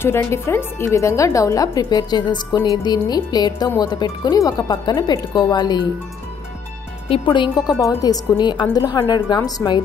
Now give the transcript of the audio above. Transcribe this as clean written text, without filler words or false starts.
చూడండి ఫ్రెండ్స్, ఈ విధంగా డౌలా ప్రిపేర్ చేసేసుకుని దీన్ని ప్లేట్తో మూత పెట్టుకుని ఒక పక్కన పెట్టుకోవాలి. ఇప్పుడు ఇంకొక బౌల్ తీసుకుని అందులో 100 గ్రామ్స్ మైదా.